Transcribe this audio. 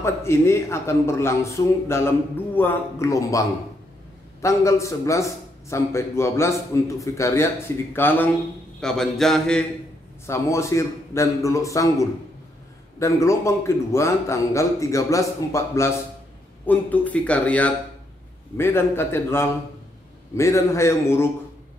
Rapat ini akan berlangsung dalam dua gelombang. Tanggal 11 sampai 12 untuk Vikariat Sidikalang, Kabanjahe, Samosir, dan Dolok Sanggul. Dan gelombang kedua tanggal 13-14 untuk Vikariat Medan Katedral, Medan Hayam Wuruk,